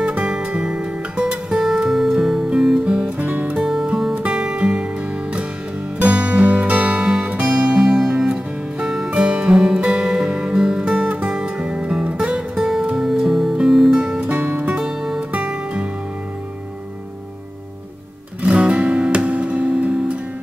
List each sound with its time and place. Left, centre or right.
0.0 s music: right
3.2 s music: right
3.5 s music: centre
5.9 s music: right
7.8 s music: centre
11.1 s music: right
14.2 s music: right
14.7 s music: centre
15.3 s music: right
18.4 s music: right